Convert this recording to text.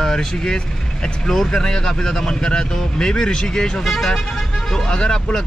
Rishikesh explore करने का काफ़ी ज़्यादा मन कर रहा है, तो मे बी ऋषिकेश हो सकता है। तो अगर आपको लगता